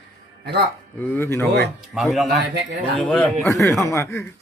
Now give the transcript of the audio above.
แล้วก็ เออพี่น้องเอ้ย มาพี่น้องมา ลายแพ็คเลยนะ เบิ่งอยู่เบิ่ง พี่น้องมา